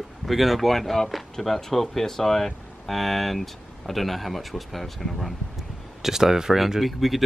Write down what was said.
We're going to wind up to about 12 psi, and I don't know how much horsepower it's going to run. Just over 300. We could